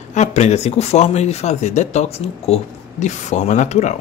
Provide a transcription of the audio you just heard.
Aprenda 5 formas de fazer detox no corpo de forma natural.